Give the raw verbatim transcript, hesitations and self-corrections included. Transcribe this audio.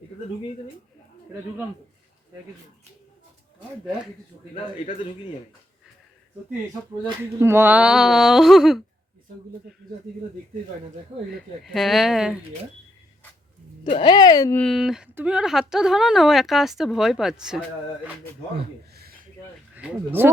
এটাতে ঢুকিনি তো আমি? এটা ঢুকলাম তো। আর দেখ একটু চোখে। না, এটাতে ঢুকিনি আমি। সত্যি এইসব প্রজাতিগুলো, ওয়াও, এসবগুলো তো প্রজাতিগুলো দেখতেই পাই না। দেখো এগুলো কি একটা হ্যাঁ। তো এ উম, তুমি ওর হাতটা ধরো না, ও একা আসতে ভয় পাচ্ছে। আয়, আয়, আয়, ধর ওকে।